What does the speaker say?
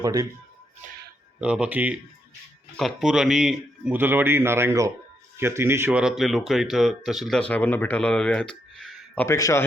पाटील, बाकी कातपूर आणि मुदलवाडी, नारायणगाव या तिन्ही शिवारातले लोक इथं तहसीलदार साहेबांना भेटायला आलेले आहेत. अपेक्षा आहे.